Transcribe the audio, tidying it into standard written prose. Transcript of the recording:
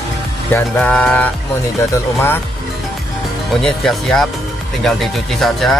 Dan Mbak Munidatul Umah ini sudah siap, tinggal dicuci saja.